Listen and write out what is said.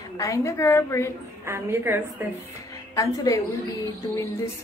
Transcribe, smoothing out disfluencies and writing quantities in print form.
I'm your girl Britt. I'm your girl Steph. And today we'll be doing this.